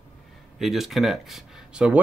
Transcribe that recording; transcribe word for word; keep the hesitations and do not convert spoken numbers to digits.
It just connects. So what